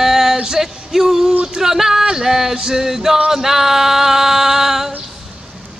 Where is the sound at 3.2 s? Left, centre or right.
Centre.